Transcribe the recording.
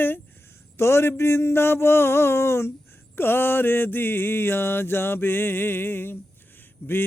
তোর বৃন্দাবন কারে দিয়া যাবে?